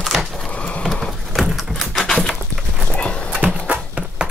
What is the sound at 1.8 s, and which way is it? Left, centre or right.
Patter, centre.